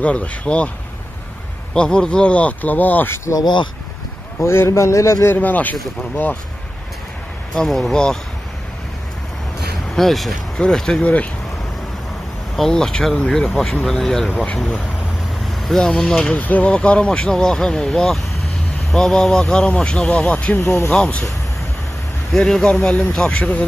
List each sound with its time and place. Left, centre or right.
0.0 s speech: left
1.7 s speech: centre; by 3.2 s left
4.4 s a man's voice: left
5.3 s speech: left
7.5 s speech: centre
9.9 s speech: centre
12.5 s speech: centre
14.3 s speech: left
15.4 s speech: centre
16.3 s speech: left
20.5 s a man's voice: left
22.3 s speech: centre